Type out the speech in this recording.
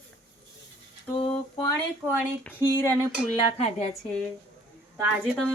તો કોણે કોણે ખીર અને પુલ્લા ખાધ્યા છે? તો આજે તમે.